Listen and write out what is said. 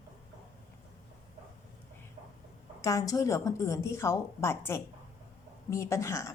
การช่วยเหลือคนอื่นที่เขาบาดเจ็บ มีปัญหา